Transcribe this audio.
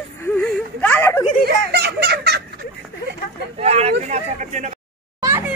গালে ঢুকিয়ে দিয়েছে।